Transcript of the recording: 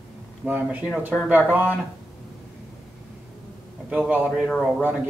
My machine will turn back on. My bill validator will run again.